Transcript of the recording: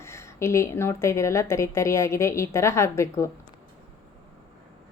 ಇಲ್ಲಿ ನೋಡ್ತಾ ಇದ್ದೀರಲ್ಲ, ತರಿ ತರಿಯಾಗಿದೆ. ಈ ಥರ ಹಾಕಬೇಕು.